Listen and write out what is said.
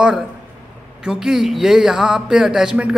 और क्योंकि ये यहाँ पे अटैचमेंट।